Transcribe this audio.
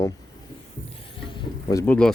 Ось, будь ласка.